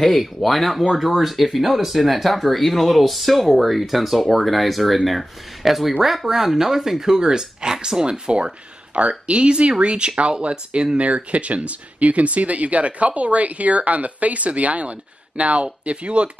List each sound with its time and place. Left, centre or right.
0.2 s speech: centre; by 16.3 s right